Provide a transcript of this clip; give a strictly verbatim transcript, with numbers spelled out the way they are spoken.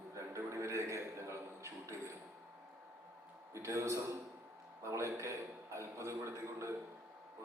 രണ്ട് മണി വരെയൊക്കെ ഞങ്ങൾ ഷൂട്ട് ചെയ്തിരുന്നു. പിറ്റേ ദിവസം നമ്മളെയൊക്കെ അത്ഭുതപ്പെടുത്തിക്കൊണ്ട്.